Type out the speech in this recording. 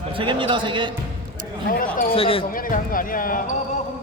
세 개입니다, 세 개. 세 개. 정현이가 한 거 아니야.